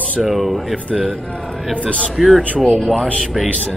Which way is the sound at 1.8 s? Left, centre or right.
Left.